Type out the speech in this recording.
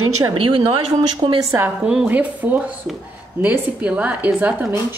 A gente abriu e nós vamos começar com um reforço nesse pilar exatamente.